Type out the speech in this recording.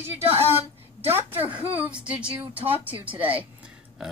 Dr. Hooves did you talk to today?